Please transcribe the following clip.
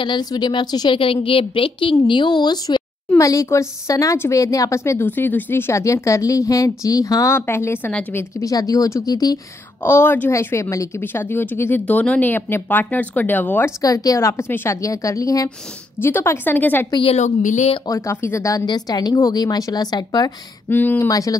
इस वीडियो में आपसे शेयर करेंगे ब्रेकिंग न्यूज़। शोएब मलिक और सना जावेद ने आपस में दूसरी दूसरी शादियां कर ली हैं। जी हाँ, पहले सना जावेद की भी शादी हो चुकी थी और जो है शोएब मलिक की भी शादी हो चुकी थी। दोनों ने अपने पार्टनर्स को डिवोर्स करके और आपस में शादियां कर ली हैं। जी तो पाकिस्तान के सेट पे ये लोग मिले और काफ़ी ज़्यादा अंडरस्टैंडिंग हो गई माशाल्लाह सेट पर। माशाल्लाह।